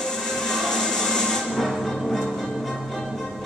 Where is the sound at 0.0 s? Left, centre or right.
Centre.